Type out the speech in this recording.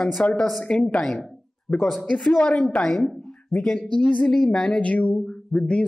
Consult us in time, because if you are in time, we can easily manage you with these.